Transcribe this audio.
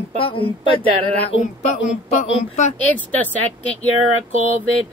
Oompa, oompa, da da da, oompa, oompa, oompa. It's the second year of COVID.